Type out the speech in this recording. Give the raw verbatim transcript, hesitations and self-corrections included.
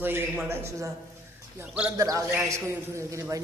तो एक माल यहाँ पर अंदर आ गया है, इसको भी थोड़ी देर के लिए।